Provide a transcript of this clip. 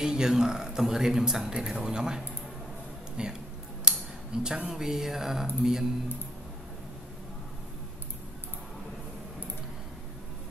យើងទៅមើលរៀបខ្ញុំសិនរៀប hero ខ្ញុំណានេះអញ្ចឹងវាមាន។